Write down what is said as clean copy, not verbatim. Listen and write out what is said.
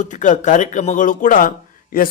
ಸಾಂಸ್ಕೃತಿಕ ಕಾರ್ಯಕ್ರಮಗಳು ಕೂಡ.